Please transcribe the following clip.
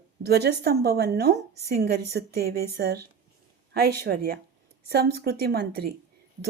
ಧ್ವಜಸ್ತಂಭವನ್ನು ಸಿಂಗರಿಸುತ್ತೇವೆ sir. ಐಶ್ವರ್ಯ, ಸಂಸ್ಕೃತಿ ಮಂತ್ರಿ.